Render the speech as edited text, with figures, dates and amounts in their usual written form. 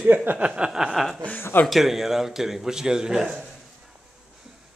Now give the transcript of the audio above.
I'm kidding, Anna. I'm kidding. Wish you guys were here.